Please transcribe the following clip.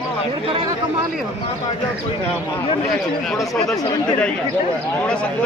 फिर करेगा कमाल ही। थोड़ा सा उधर से रखते जाइए, थोड़ा सा।